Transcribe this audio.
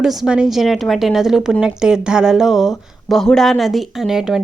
స్మరించినటువంటి నదులు పుణ్యతీర్థాలలో బహుడా నది అనేటువంటి.